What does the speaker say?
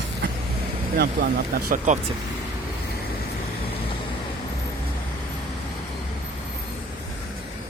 Прямо туди на Першаковці.